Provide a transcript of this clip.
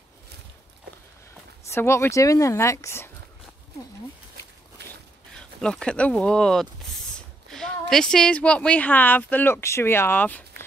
So what we're doing then, Lex? Look at the woods. This is what we have the luxury of.